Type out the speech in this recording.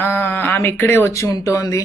ఆమె ఇక్కడే వచ్చి ఉంటోంది.